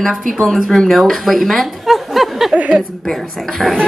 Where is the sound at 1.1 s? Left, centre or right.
Centre.